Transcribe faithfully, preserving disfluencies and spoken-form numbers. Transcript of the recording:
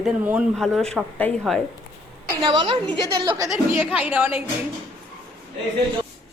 এদের মন ভালো সবটাই হয় না বলো, নিজেদের লোকেদের বিয়ে খাই না অনেকদিন।